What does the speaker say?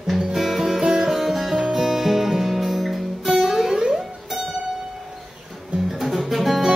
(no speech)